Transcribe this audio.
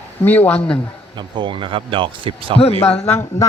มีวันหนึ่ง ลำโพงนะครับ ดอก 12 เพื่อน นิ้ว มานั่ง